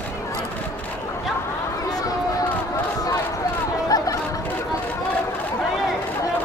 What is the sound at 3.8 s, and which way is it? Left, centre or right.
Chatter, left.